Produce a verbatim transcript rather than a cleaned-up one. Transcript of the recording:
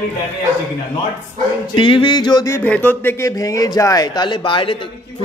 Damage আছে কিনা, not screen. TV যদি ভেতর থেকে ভেঙে যায়, তাহলে বাইরে।